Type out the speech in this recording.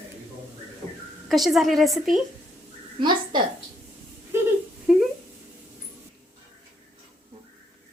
कशी झाली रेसिपी? मस्त.